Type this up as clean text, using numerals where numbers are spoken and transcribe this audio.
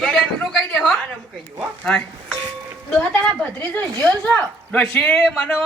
બેનનું કહી દે હો. હા, હું કહી દઉં, હો. હા. ડોહા, તારા ભત્રીજો જ્યો છો? ડોશી મને.